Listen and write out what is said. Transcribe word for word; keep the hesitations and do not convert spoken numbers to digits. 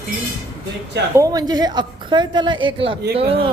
तीन, तो एक चार. ओ, म्हणजे हे अख्खं त्याला एक लागतं.